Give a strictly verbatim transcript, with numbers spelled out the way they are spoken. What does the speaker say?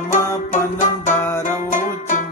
زما په ننداره و چې.